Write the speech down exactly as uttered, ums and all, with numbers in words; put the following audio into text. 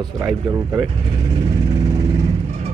Subscribe जरूर करें।